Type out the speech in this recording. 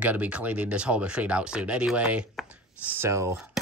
Gonna be cleaning this whole machine out soon anyway, so.